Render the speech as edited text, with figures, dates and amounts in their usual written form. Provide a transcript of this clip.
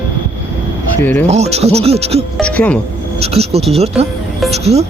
Şöyle. Aa, çıkıyor çıkıyor çıkıyor. Çıkıyor mu? Çıkıyor çıkıyor, 34 lan. Çıkıyor.